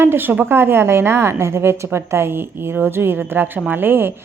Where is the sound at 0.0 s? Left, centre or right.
Right.